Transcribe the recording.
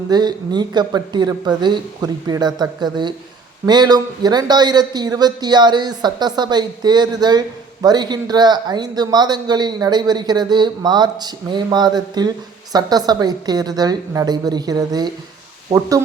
நீக்கப்பட்டிருப்பது குறிப்பிடத்தக்கது. மேலும் 2026 சட்டசபை தேர்தல் வருகின்ற 5 மாதங்களில் நடைபெறுகிறது. மார்ச், மே மாதத்தில் சட்டசபை தேர்தல் நடைபெறுகிறது. ஒட்டு.